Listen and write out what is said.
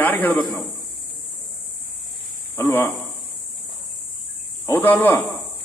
ಯಾರಿಗೆ ಹೇಳ್ಬೇಕು ನಾವು, ಅಲ್ವಾ? ಹೌದಾ ಅಲ್ವಾ?